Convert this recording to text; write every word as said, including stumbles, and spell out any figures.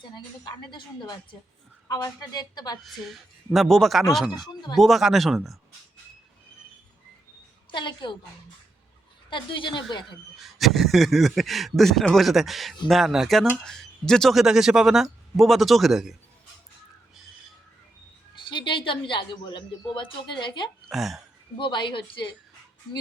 না, কিন্তু কানে তো শুনতে পাচ্ছে, আওয়াজটা দেখতে পাচ্ছে। না, বোবা কানে শোনে, আওয়াজটা শুনতে পাচ্ছে। বোবা কানে শোনে না। তাহলে কেউ পাবে না, তার দুইজনে বইয়া থাকবে। দুজনে বসে থাকে। না না, কেন? যে চোখে দেখে সে পাবে না? বোবা তো চোখে দেখে। সেটাই তো আমি আগে বললাম যে বোবা চোখে দেখে, হ্যাঁ, বোবাই হচ্ছে।